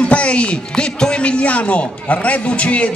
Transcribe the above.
Pompei, detto Emiliano, reduce.